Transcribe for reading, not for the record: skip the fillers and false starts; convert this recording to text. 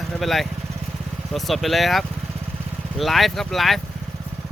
ไม่เป็นไร สดๆไปเลยครับ ไลฟ์ครับไลฟ์